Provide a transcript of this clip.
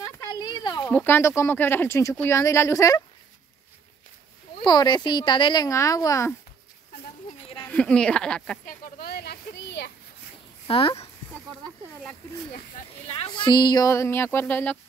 Ha salido. Buscando cómo quebras el chunchucuyo anda y la Lucero. Pobrecita, dele en agua. Andamos emigrando. Mira la cara. ¿Se acordó de la cría? ¿Ah? ¿Te acordaste de la cría? ¿Y el agua? Sí, yo me acuerdo de la